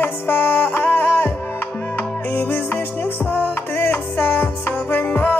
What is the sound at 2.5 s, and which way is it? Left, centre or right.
Music, left.